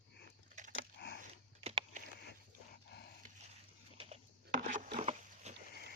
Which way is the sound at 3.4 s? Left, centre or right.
Right.